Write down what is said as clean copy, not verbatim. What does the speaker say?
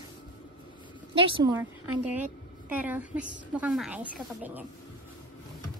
There's more under it, pero mas mukhang maayos kapag ganyan.